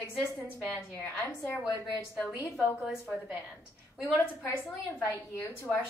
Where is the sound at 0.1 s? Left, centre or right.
Centre.